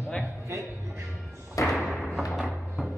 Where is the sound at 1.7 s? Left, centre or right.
Centre.